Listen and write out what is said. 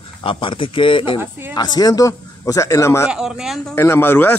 Aparte que No, haciendo, o sea, horneando. En la madrugada.